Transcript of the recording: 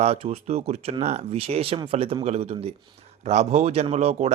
చూస్తూ కూర్చున్న విశేషం ఫలితం కలుగుతుంది. రాబో జన్మలో కూడా.